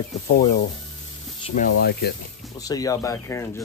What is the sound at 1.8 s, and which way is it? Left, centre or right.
Speech, left.